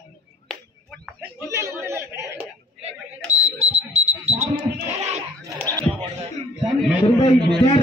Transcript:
Kurumbai.